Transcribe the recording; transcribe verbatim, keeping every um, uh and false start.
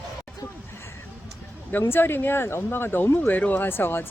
명절이면 엄마가 너무 외로워하셔가지고.